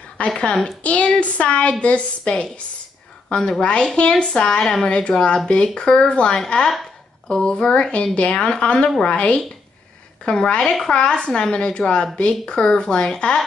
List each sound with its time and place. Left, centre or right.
0.2 s a woman's voice: left